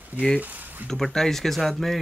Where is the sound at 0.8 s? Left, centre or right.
Centre.